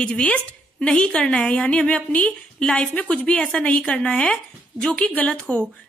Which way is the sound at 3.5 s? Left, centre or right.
Left.